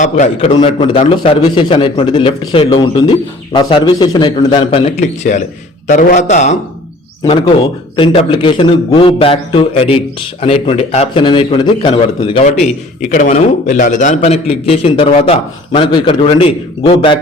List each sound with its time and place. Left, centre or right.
0.0 s a man's voice: left